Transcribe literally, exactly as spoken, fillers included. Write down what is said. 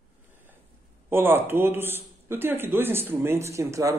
Olá a todos, eu tenho aqui dois instrumentos que entraram